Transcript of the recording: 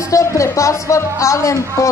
Препасват ален.